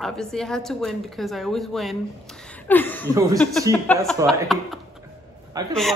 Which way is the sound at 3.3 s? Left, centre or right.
Centre.